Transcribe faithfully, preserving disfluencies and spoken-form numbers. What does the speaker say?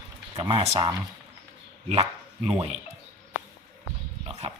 กับมาสาม หลักหน่วย นะครับ